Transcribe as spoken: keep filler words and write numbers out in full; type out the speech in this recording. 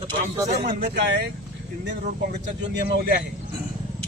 आमचं म्हणणं काय आहे, इंडियन रोड काँग्रेसचा जो नियमावली आहे.